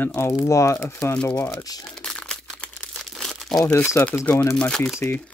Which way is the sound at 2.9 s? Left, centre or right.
Centre.